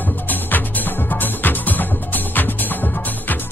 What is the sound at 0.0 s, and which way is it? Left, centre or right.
Music, left.